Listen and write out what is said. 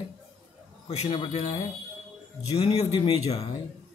Question number देना है, Journey of the Magi.